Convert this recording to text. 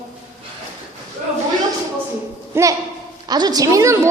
머리 같은 것은. 네, 아주 재밌는.